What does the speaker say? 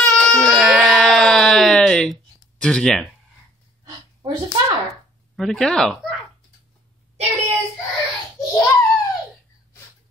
Yay! Do it again. Where's the fire? Where'd it go? There it is. Yay!